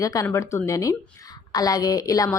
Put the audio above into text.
కనబడుతుంది అని. అలాగే ఇలా.